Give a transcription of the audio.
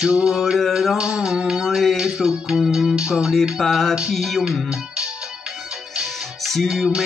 Je vole dans les flocons comme les papillons. Sur mes